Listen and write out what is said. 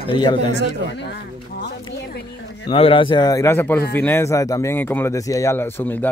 Sí, ya lo tengo. No, gracias, gracias por su fineza también y como les decía ya, su humildad.